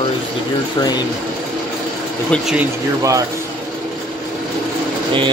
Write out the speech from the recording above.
As the gear train, the quick change gearbox, and